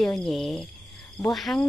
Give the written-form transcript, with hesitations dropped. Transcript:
Siou nyeiz. Mbuo hnangv.